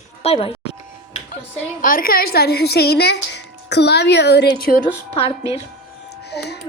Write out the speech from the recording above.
Bay bay. Göstereyim. Arkadaşlar, Hüseyin'e klavye öğretiyoruz. Part 1.